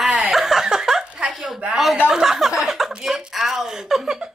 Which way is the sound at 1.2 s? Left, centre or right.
Right.